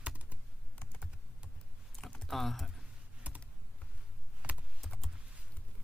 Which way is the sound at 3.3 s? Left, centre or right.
Right.